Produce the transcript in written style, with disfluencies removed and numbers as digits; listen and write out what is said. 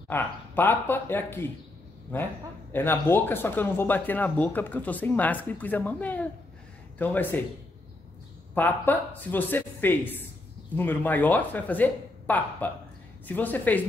Ah, papa é aqui, né? É na boca, só que eu não vou bater na boca porque eu tô sem máscara e pus a mão nela. Então vai ser papa. Se você fez número maior, você vai fazer papa. Se você fez